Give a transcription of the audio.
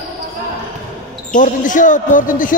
14 to shoot, 14 to shoot.